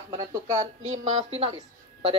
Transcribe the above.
Menentukan 5 finalis pada